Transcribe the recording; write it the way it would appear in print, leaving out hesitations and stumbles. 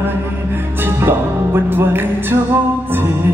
ที่ต้องหวั่นไหวทุกที